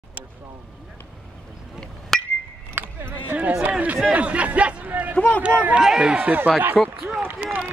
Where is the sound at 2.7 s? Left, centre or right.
Right.